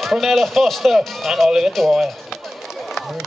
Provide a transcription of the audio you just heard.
From Ella Foster and Oliver Dwyer.